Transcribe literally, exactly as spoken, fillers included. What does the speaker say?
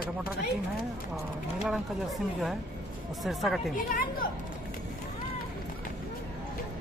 Tata motor का team है और नीला रंग का जर्सी में जो है वो सिरसा का टीम है।